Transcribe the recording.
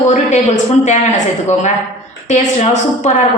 1 table spoon தேங்காய் எண்ணெய் சேர்த்துக்கோங்க. டேஸ்ட் நல்லா சூப்பராக இருக்கும்.